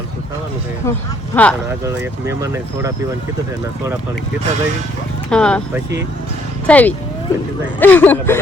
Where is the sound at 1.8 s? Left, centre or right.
Centre.